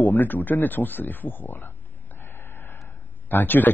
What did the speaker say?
我们的主真的从死里复活了。啊，就在。